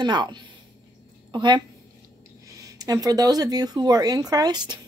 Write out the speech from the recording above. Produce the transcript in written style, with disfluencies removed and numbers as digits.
Them out. Okay? And for those of you who are in Christ,